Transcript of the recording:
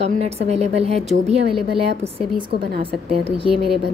कम nuts available है, जो भी अवेलेबल है आप उससे भी इसको बना सकते हैं। तो ये मेरे बन